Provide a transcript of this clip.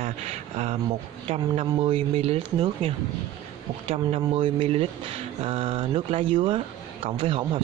150 ml nước nha, 150 ml nước lá dứa cộng với hỗn hợp.